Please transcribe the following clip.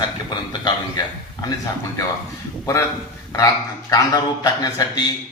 तारखेपर्यंत काढून घ्या आणि झाकून ठेवा. परत कांदा रोप टाकण्यासाठी.